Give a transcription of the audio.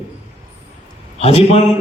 હજી પણ.